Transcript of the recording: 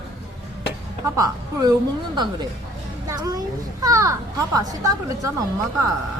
봐봐. 그걸 왜 먹는다 그래? 너무 싫어. 봐봐, 시다 그랬잖아, 엄마가.